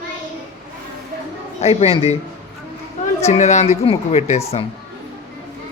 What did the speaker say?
అయిపోయింది. చిన్నదానికి ముక్కు పెట్టేస్తాం.